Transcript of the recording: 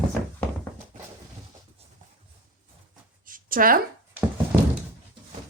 Ще.